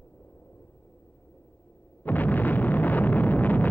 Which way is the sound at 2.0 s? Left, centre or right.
Left.